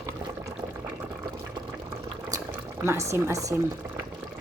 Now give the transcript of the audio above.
Maasim-asim.